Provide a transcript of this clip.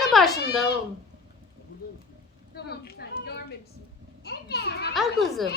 Başında oğlum. Tamam, bir saniye, görmemişim. Al kuzum.